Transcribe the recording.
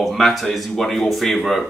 Mata, is he one of your favourite?